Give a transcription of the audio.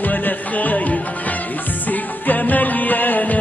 ولا خايف، السكة مليانة.